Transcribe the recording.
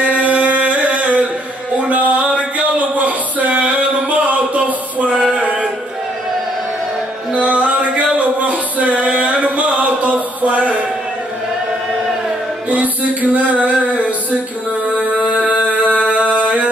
ونار قلب حسين ما طفيت، نار قلب حسين ما طفيت. سكنة سكنة.